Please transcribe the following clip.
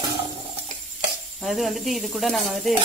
அது வந்துட்டு இது கூட நாங்கள் வந்துட்டு